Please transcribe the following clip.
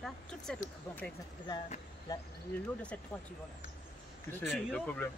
Là, toute cette eau, bon, par exemple, l'eau de cette toiture-là. Le tuyau.